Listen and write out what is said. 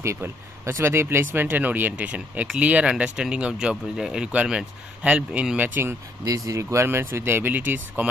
People. उसके बाद placement and orientation. A clear understanding of job requirements help in matching these requirements with the abilities.